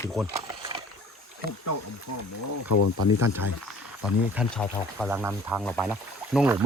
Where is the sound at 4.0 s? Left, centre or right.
Centre.